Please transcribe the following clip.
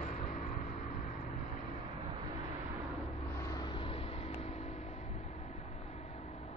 (no speech)